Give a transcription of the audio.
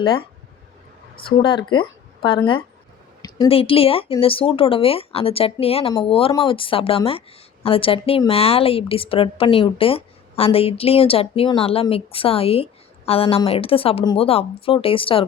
இல்லை, சூடாக இருக்குது பாருங்கள். இந்த இட்லியை இந்த சூட்டோடவே அந்த சட்னியை நம்ம ஓரமாக வச்சு சாப்பிடாம அந்த சட்னி மேலே இப்படி ஸ்ப்ரெட் பண்ணி விட்டு அந்த இட்லியும் சட்னியும் நல்லா மிக்ஸ் ஆகி அதை நம்ம எடுத்து சாப்பிடும்போது அவ்வளோ டேஸ்ட்டாக இருக்கும்.